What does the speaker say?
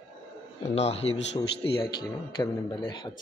እና የብዙ ሰዎች ጥያቄ ነው። ከምንም በላይ።